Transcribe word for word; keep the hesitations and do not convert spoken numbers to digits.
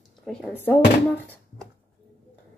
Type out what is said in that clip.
Gleich alles sauber gemacht.